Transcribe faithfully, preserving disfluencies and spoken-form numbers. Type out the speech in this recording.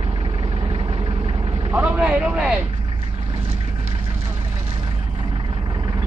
A rovnej, rovnej!